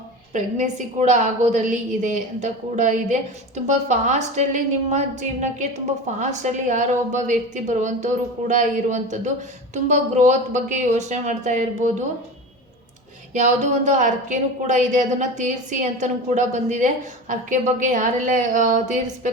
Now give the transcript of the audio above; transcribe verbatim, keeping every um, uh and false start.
Pregnancy ಕೂಡ ಆಗೋದ್ರಲ್ಲಿ ಇದೆ ಅಂತ ಕೂಡ ಇದೆ. ತುಂಬ ಫಾಸ್ಟಲ್ಲಿ ನಿಮ್ಮ ಜೀವನಕ್ಕೆ ತುಂಬ ಫಾಸ್ಟಲ್ಲಿ ಯಾರೋ ಒಬ್ಬ ವ್ಯಕ್ತಿ ಬರುವಂಥವ್ರು ಕೂಡ ಇರುವಂಥದ್ದು. ತುಂಬ ಗ್ರೋತ್ ಬಗ್ಗೆ ಯೋಚನೆ ಮಾಡ್ತಾ ಇರ್ಬೋದು. ಯಾವುದೋ ಒಂದು ಹರಕೆನೂ ಕೂಡ ಇದೆ, ಅದನ್ನು ತೀರಿಸಿ ಅಂತಲೂ ಕೂಡ ಬಂದಿದೆ. ಹರಕೆ ಬಗ್ಗೆ ಯಾರೆಲ್ಲ ತೀರಿಸ್ಬೇಕು.